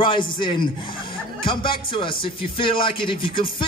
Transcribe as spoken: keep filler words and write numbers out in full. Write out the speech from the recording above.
Rises in. Come back to us if you feel like it, if you can feel.